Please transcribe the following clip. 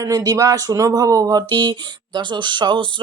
দিবা শুনো ভবভতি দশ সহস্র।